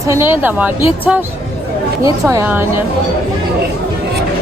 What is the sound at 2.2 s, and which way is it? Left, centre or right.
Speech, centre.